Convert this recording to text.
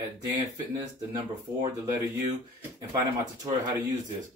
At Dan Fitness, the number 4, the letter U, and find out my tutorial how to use this.